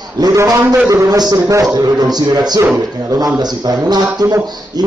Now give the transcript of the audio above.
Le domande devono essere poste, le considerazioni, perché una domanda si fa in un attimo, in